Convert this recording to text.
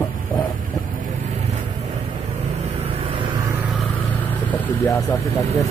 Seperti biasa kita guys.